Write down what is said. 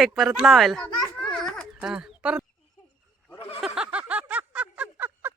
एक परत लावायला. हा, परत.